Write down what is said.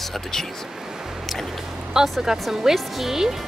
Of the cheese. Also got some whiskey.